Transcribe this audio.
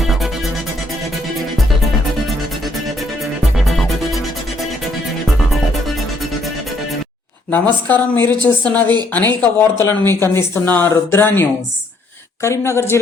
నమస్కారం, మీరు చూస్తున్నది అనేక వార్తలను మీకు అందిస్తున్న రుద్ర న్యూస్. కరీంనగర్ జిల్లా.